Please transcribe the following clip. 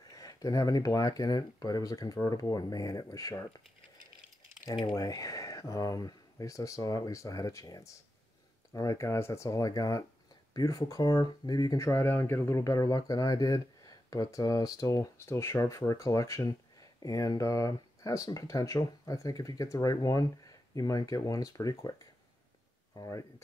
Didn't have any black in it, but it was a convertible, and man, it was sharp. Anyway, at least I saw it. At least I had a chance. All right, guys, that's all I got. Beautiful car. Maybe you can try it out and get a little better luck than I did, but still sharp for a collection, and has some potential. I think if you get the right one, you might get one that's pretty quick. All right.